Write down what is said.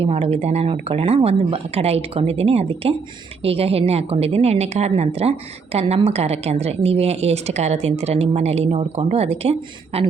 ಮಾಡೋ ವಿಧಾನ ನೋಡ್ಕೊಳ್ಳೋಣ. ಒಂದು ಕಡಾಯಿ ಇಟ್ಕೊಂಡಿದ್ದೀನಿ, ಅದಕ್ಕೆ ಈಗ ಎಣ್ಣೆ ಹಾಕ್ಕೊಂಡಿದ್ದೀನಿ. ಎಣ್ಣೆ ಕಾದ ನಂತರ ನಮ್ಮ ಖಾರಕ್ಕೆ, ಅಂದರೆ ನೀವೇ ಎಷ್ಟು ಖಾರ ತಿಂತೀರ ನಿಮ್ಮ ಮನೇಲಿ ನೋಡಿಕೊಂಡು ಅದಕ್ಕೆ.